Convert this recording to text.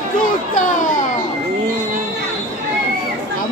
Giusta!